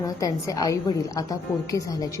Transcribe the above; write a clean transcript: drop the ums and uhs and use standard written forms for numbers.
त्यांचे आई वडील आता पोरके झाल्याची.